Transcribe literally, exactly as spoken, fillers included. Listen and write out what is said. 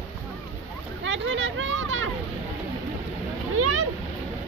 Edwin, Edwin.